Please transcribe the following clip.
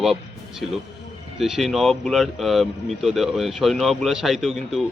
নবাব ছিল, তো সেই নবাবগুলার মৃতদেহ, সরি, নবাবগুলার সাহিত্যও কিন্তু।